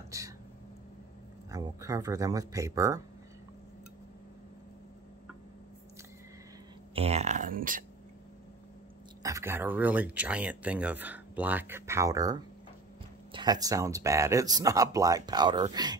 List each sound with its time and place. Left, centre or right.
1.5 s speech: centre
7.0 s speech: right
9.2 s speech: centre